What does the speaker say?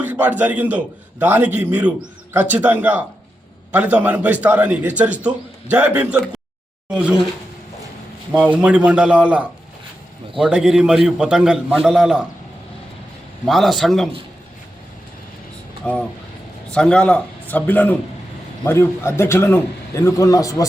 పాటు జరిగిందో దానికి మీరు ఖచ్చితంగా ఫలితం అనుభవిస్తారని హెచ్చరిస్తూ జై భీమ్. రోజు మా ఉమ్మడి మండలాల కోటగిరి మరియు పొతంగల్ మండలాల మాల సంఘాల సభ్యులను మరియు అధ్యక్షులను ఎన్నుకున్న శుభ.